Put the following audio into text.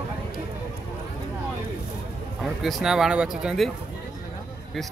ଆମର କୃଷ୍ଣା ବାଣ ବାଛୁଛନ୍ତି।